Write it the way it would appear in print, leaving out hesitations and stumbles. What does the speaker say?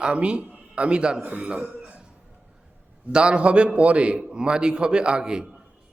আমি দান করলাম। দান হবে পরে, মালিক হবে আগে।